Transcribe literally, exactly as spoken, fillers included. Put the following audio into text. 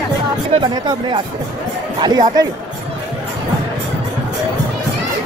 बने तो अपने हाथ से खाली आते ही।